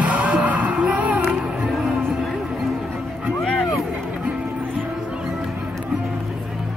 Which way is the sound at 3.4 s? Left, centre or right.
Centre.